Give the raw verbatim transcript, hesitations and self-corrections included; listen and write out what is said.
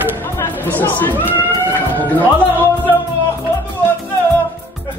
Processing. Ọlọ́run ṣe wọ́n, Olúwa ṣe o.